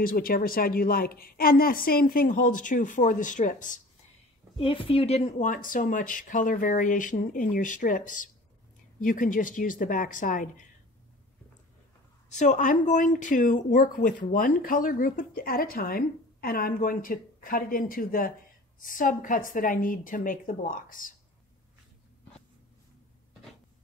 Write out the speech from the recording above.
Use whichever side you like. And that same thing holds true for the strips. If you didn't want so much color variation in your strips, you can just use the back side. So I'm going to work with one color group at a time, and I'm going to cut it into the subcuts that I need to make the blocks.